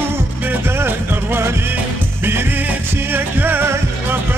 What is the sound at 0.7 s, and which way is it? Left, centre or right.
Music, right.